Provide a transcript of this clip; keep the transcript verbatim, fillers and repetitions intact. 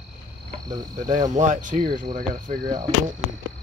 The, the damn lights here is what I gotta figure out. I'm wanting.